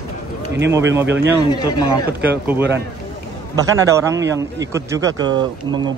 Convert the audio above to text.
Ini mobil-mobilnya untuk mengangkut ke kuburan. Bahkan ada orang yang ikut juga ke mengubur.